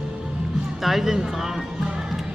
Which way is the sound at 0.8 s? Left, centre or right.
Centre.